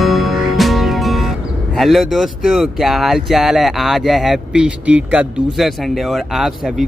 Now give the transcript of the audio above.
Hello दोस्तों, क्या हाल चाल है। आज है हैप्पी स्ट्रीट का दूसरा संडे और आप सभी।